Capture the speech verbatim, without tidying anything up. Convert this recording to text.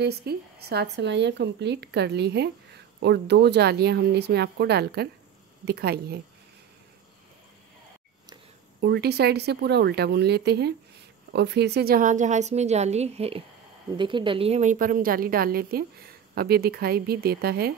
इसकी सात सिलाइयाँ कंप्लीट कर ली है और दो जालियाँ हमने इसमें आपको डालकर दिखाई है। उल्टी साइड से पूरा उल्टा बुन लेते हैं और फिर से जहाँ जहाँ इसमें जाली है देखिए डली है वहीं पर हम जाली डाल लेते हैं। अब ये दिखाई भी देता है।